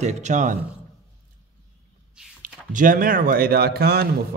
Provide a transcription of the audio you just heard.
كان جمع وإذا كان مفرد.